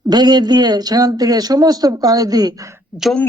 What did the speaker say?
ভেঙে দিয়ে সেখান থেকে সমস্ত কয়েদি জঙ্গি।